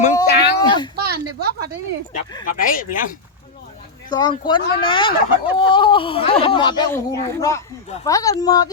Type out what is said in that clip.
เมืองจาง บ้านเนี่ยบ่ผัดได้นี่ จับกลับได้ไปยัง สองคนมานะ โอ้ มันหมอบไปโอ้โหเนาะ ฟ้ากันหมอบ